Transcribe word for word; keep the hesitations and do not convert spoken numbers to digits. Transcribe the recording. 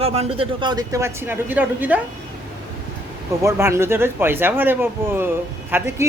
ভান্ডুতে ঢোকাও, দেখতে পাচ্ছি না, ঢুকি দাও, ঢুকি দাও। পোপোর ভান্ডুতে রোজ পয়সা ভরে পোপো। হাতে কি?